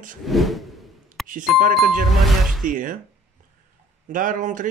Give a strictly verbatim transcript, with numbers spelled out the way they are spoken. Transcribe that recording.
Și se pare că Germania știe, dar vom trăi.